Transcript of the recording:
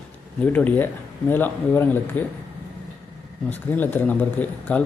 இந்த வீட்டுடைய மேலும் விவரங்களுக்கு நம்ம ஸ்க்ரீனில் தர நம்பருக்கு கால்.